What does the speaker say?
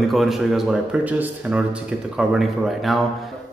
Let me go ahead and show you guys what I purchased in order to get the car running for right now.